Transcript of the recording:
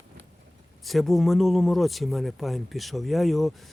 Це був в минулому році в мене пагін пішов. Я його